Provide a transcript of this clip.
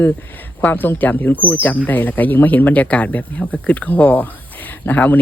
ความทรงจำที่คุณครูจำได้แล้วก็ยิ่งมาเห็นบรรยากาศแบบนี้เราก็คิดพ้อนะคะมื้อนี้